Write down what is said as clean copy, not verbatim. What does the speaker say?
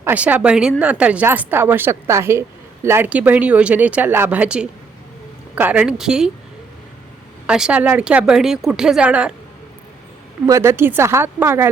अशा बहिणींना तर जास्त आवश्यकता आहे लाडकी बहीण योजनेच्या लाभाची, कारण की अशा लाडक्या बहिणी कुठे जाणार मदतीचा हात मागायला?